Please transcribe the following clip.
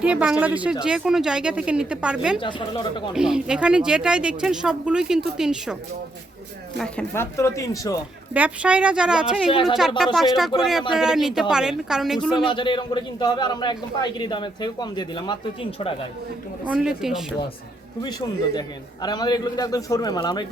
বাংলাদেশের যে কোনো জায়গা থেকে নিতে পারবেন। চার্জ পাঠালে অর্ডারটা কনফার্ম। এখানে যেটাই দেখছেন সবগুলোই কিন্তু 300। দেখেন, মাত্র 300। ব্যবসায়ীরা যারা আছেন, এগুলো চারটা পাঁচটা করে আপনারা নিতে পারেন, কারণ এগুলো বাজারে এরকম করে কিনতে হবে। আর আমরা একদম পাইকারি দামের থেকে কম দিয়ে দিলাম, মাত্র 300 টাকায়। অনলি 300। খুবই সুন্দর দেখেন। আর আমাদের এগুলো কিন্তু একদম শোরুমের মাল, আমরা একটু।